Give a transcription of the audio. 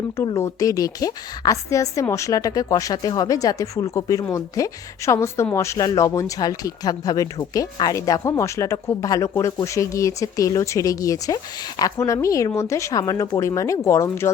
Two লোতে রেখে আস্তে আস্তে মশলাটাকে কষাতে হবে, যাতে ফুলকপির মধ্যে সমস্ত মশলার লবণ ঝাল ঠিকঠাকভাবে ঢোকে। আর দেখো মশলাটা খুব ভালো করে কষে গিয়েছে, তেলও ছেড়ে গিয়েছে। এখন আমি এর মধ্যে সামান্য পরিমাণে গরম জল।